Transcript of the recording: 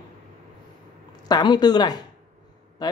84 này. Đấy.